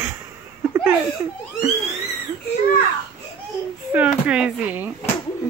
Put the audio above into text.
So crazy.